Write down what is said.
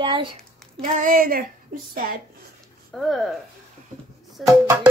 Guys, not either. I'm sad. Ugh.